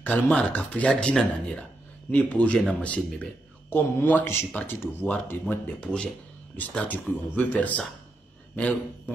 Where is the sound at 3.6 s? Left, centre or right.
Left.